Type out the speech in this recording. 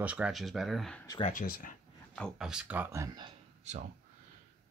Scratches better. Scratches out of Scotland. So.